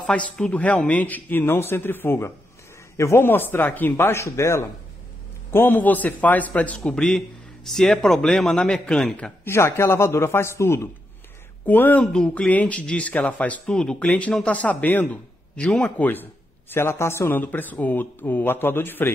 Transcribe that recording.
Faz tudo realmente e não centrifuga. Eu vou mostrar aqui embaixo dela como você faz para descobrir se é problema na mecânica, já que a lavadora faz tudo. Quando o cliente diz que ela faz tudo, o cliente não está sabendo de uma coisa, se ela está acionando o atuador de freio.